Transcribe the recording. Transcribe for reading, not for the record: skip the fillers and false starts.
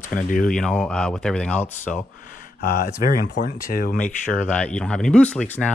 It's gonna do, you know, with everything else. So it's very important to make sure that you don't have any boost leaks. Now,